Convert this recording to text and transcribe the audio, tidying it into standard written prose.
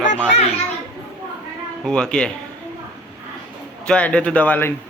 માહી હું કે ચો એડે તું દવા લઈને.